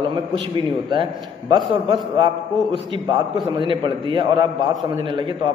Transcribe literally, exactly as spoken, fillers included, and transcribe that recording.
में कुछ भी नहीं होता है। बस और बस आपको उसकी बात को समझनी पड़ती है और आप बात समझने लगे तो आप।